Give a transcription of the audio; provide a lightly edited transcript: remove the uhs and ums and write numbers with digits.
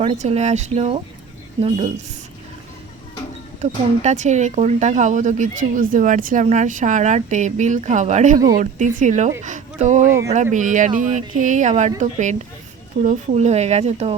পরে চলে আসলো নুডলস। তো কোনটা ছেড়ে কোনটা খাবো তো কিচ্ছু বুঝতে পারছিলাম না, আর সারা টেবিল খাবারে ভর্তি ছিল। তো আমরা বিরিয়ানি খেয়েই আবার তো পেট পুরো ফুল হয়ে গেছে, তো।